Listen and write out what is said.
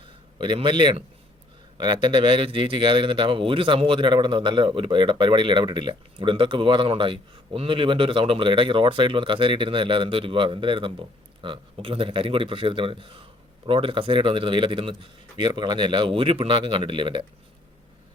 ഒരു MLA ആണ്. അത് അച്ഛന്റെ പേര് വെച്ച് ജയിച്ച് കയറിയിരുന്നിട്ട് അവൻ ഒരു സമൂഹത്തിന് ഇടപെടുന്ന നല്ല ഒരു പരിപാടിയിൽ ഇടപെട്ടിട്ടില്ല. ഇവിടെ എന്തൊക്കെ വിവാദങ്ങളുണ്ടായി, ഒന്നുമില്ല. ഇവന്റെ ഒരു സൗണ്ട് നമ്മൾ ഇടയ്ക്ക് റോഡ് സൈഡിൽ വന്ന് കസേരയിട്ടിരുന്നതല്ലാതെ എന്തോ ഒരു വിവാദം, എന്തിനായിരുന്നു സംഭവം? മുഖ്യമന്ത്രി കരിങ്കൊടി പ്രതിഷേധത്തിന് റോഡിൽ കസേരയിട്ട് വന്നിരുന്ന് വെയിലത്തിരുന്ന് വിയർപ്പ് കളഞ്ഞല്ലാതെ ഒരു പിണ്ണാക്കും കണ്ടിട്ടില്ല ഇവന്റെ.